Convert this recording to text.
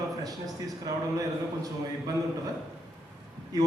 Freshness తీసుకురావడంలో ఏదైనా కొంచెం ఇబ్బంది ఉంటుందా? ఈ?